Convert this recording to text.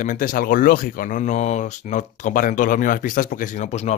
Es algo lógico, ¿no? No comparten todas las mismas pistas porque si no, pues no.